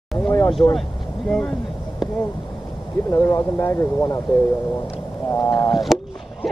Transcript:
Hang away on, Jordan. Go. Go. Do you have another rosin bag, or is the one out there the only one?